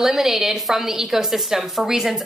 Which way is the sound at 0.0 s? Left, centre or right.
Centre.